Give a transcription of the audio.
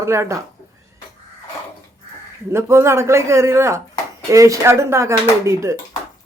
കേട്ടാ. ഇന്നിപ്പോൾ ഒന്ന് അടുക്കളയിൽ കയറിയതാ ഏഷ്യാഡ് ഉണ്ടാക്കാൻ വേണ്ടിയിട്ട്.